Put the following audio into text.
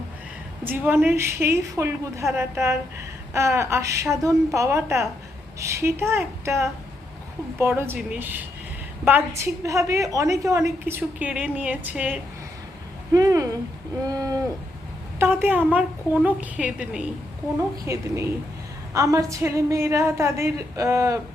জীবনের সেই ফল্গুধারাটার আস্বাদন পাওয়াটা, সেটা একটা খুব বড় জিনিস। বাহ্যিকভাবে অনেকে অনেক কিছু কেড়ে নিয়েছে, তাতে আমার কোনো খেদ নেই, কোনো খেদ নেই। আমার ছেলেমেয়েরা তাদের